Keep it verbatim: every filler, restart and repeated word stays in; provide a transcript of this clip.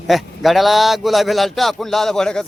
हे, गाड्याला गुलाबी लाल टाकून लाल भडकच.